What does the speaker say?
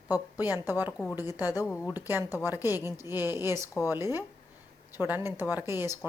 పప్పు ఎంతవరకు ఉడుకుతుందో ఉడికేంతవరకు వేసుకోవాలి. చూడండి, ఇంతవరకు వేసుకుంటాం.